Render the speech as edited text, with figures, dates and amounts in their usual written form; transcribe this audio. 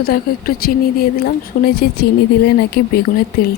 তো দেখো একটু চিনি দিয়ে দিলাম। শুনেছি চিনি দিলে নাকি বেগুনের তেল।